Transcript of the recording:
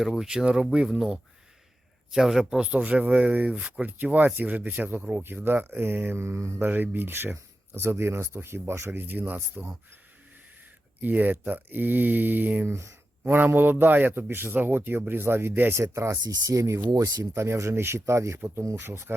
Робив чи не робив, но ця вже просто вже в культивації вже десяток років, да? Навіть більше, з 11 хіба що, з 12-го. І вона молода, я тобі ще за год її обрізав і 10 разів, і 7, і 8, там я вже не считав їх, тому що, скажімо,